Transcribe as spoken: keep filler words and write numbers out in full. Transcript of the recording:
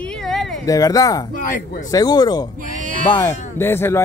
¿De verdad? ¿Seguro? Va, déselo.